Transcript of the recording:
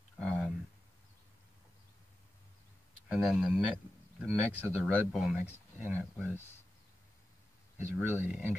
And then the mix of the Red Bull mixed in it is really interesting.